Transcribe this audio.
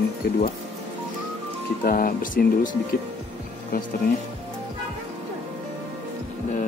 Kedua, kita bersihin dulu sedikit klasternya.